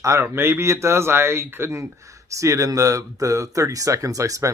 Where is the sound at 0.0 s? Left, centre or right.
Right.